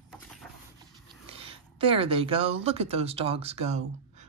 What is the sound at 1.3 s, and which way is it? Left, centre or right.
Speech, centre.